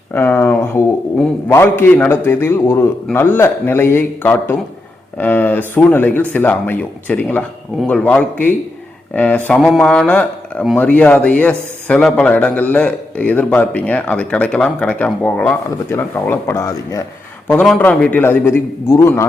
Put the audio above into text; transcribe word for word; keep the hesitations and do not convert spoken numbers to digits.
உங் வாழ்க்கையை நடத்துவதில் ஒரு நல்ல நிலையை காட்டும் சூழ்நிலைகள் சில அமையும். சரிங்களா? உங்கள் வாழ்க்கை சமமான மரியாதையை சில பல இடங்களில் எதிர்பார்ப்பீங்க. அதை கிடைக்கலாம், கிடைக்காம போகலாம். அதை பற்றியெல்லாம் கவலைப்படாதீங்க. பதினொன்றாம் வீட்டில் அதிபதி குரு.